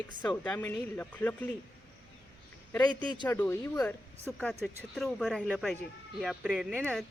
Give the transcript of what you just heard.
एक सौदामिनी लखलखली. रयतेच्या डोईवर सुखाचं छत्र उभं राहिलं पाहिजे या प्रेरणेनं.